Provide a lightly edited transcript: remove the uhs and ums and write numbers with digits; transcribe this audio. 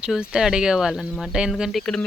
చూస్తే అడిగేవాళ్ళు అనమాట. ఎందుకంటే ఇక్కడ.